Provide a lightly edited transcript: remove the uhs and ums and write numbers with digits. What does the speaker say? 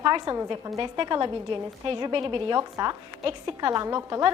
Yaparsanız yapın destek alabileceğiniz tecrübeli biri yoksa eksik kalan noktalar